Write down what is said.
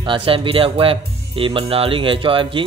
xem video của em thì mình liên hệ cho em Chiến.